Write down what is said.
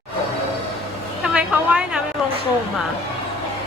ทำไมเขาว่ายน้ำเป็นวงกลมอ่ะ?